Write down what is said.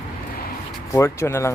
Fortune na lang.